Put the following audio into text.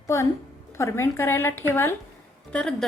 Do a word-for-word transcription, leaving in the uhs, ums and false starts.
पण फर्मेंट करायला ठेवाल तर.